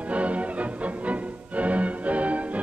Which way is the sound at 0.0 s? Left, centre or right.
Right.